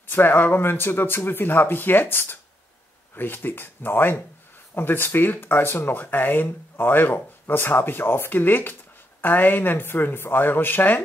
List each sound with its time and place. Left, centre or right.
0.1 s speech: left